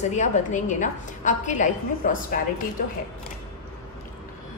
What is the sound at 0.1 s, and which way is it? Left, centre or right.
A woman's voice, left.